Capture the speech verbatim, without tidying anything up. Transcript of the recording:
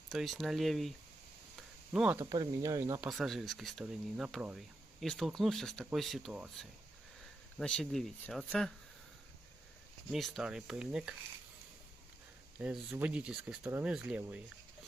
То есть на лівій. Ну, а тепер міняю на пасажирській стороні, на правій. І столкнувся з такою ситуацією. Значить, дивіться, оце мій старий пильник е, з водительської сторони, з лівої.